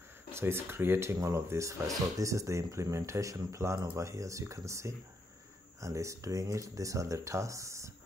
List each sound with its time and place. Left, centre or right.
0.3 s speech: right